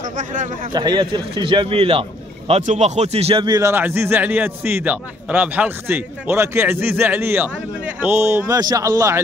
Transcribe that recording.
تحياتي لاختي جميلة. هانتوما خوتي جميلة راه عزيزه عليا هاد السيدة، راه بحال أختي وراه كي عزيزه عليا وما شاء الله.